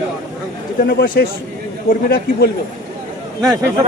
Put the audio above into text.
জেতানোর পর সেই কর্মীরা কি বলবে? না, সেই সব।